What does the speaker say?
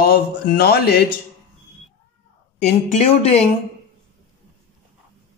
Of knowledge, including.